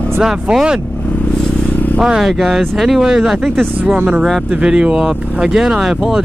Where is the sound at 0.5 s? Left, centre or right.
Centre.